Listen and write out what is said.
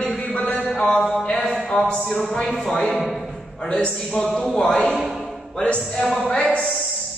Equivalent of f of 0.5, or that is equal to y. What is f of x?